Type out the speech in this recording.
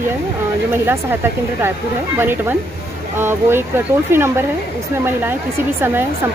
है जो महिला सहायता केंद्र रायपुर है 181, वो एक toll free number है। उसमें महिलाएं किसी भी समय।